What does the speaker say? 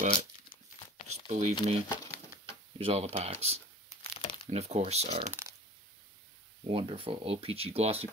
But just believe me, here's all the packs. And of course, our wonderful OPC glossy